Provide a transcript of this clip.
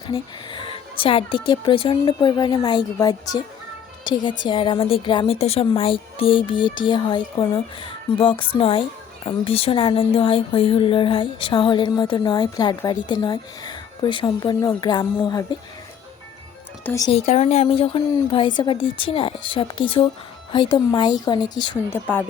এখানে চারদিকে প্রচণ্ড পরিমাণে মাইক বাজছে, ঠিক আছে। আর আমাদের গ্রামে তো সব মাইক দিয়েই বিয়ে টিয়ে হয়, কোনো বক্স নয়। ভীষণ আনন্দ হয়, হই হুল্লোড় হয়, শহরের মতো নয়, ফ্ল্যাট বাড়িতে নয়, পুরো সম্পূর্ণ গ্রাম্যভাবে। তো সেই কারণে আমি যখন ভয়েস ওভার দিচ্ছি না, সব কিছু হয়তো মাইক অনেকেই শুনতে পাবে।